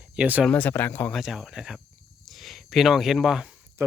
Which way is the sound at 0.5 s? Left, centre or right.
Left.